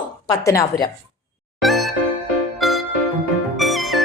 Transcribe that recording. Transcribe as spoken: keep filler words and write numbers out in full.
Pathanapuram.